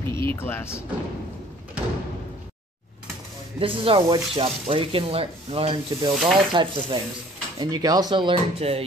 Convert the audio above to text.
PE class. This is our wood shop where you can learn to build all types of things. And you can also learn to